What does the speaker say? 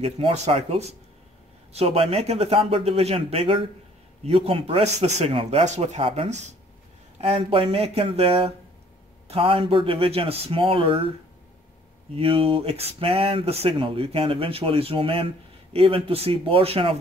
Get more cycles. So by making the time per division bigger, you compress the signal. That's what happens. And by making the time per division smaller, you expand the signal. You can eventually zoom in even to see portion of